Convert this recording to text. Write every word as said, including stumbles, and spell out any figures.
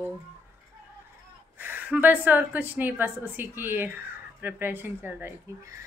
बस और कुछ नहीं, बस उसी की प्रिपरेशन चल रही थी।